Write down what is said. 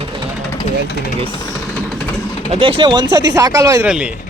ಅಂತ ಹೇಳ್ತೀನಿ ಗೈಸ್. ಅಧ್ಯಕ್ಷರೇ, ಒಂದ್ಸತಿ ಸಾಕಲ್ವಾ ಇದರಲ್ಲಿ?